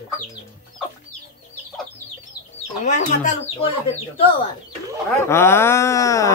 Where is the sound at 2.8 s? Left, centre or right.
Left.